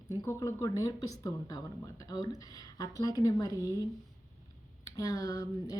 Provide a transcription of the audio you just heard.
ఇంకొకళ్ళకి కూడా నేర్పిస్తూ ఉంటాం అనమాట. అవునా? అట్లాగనే మరి.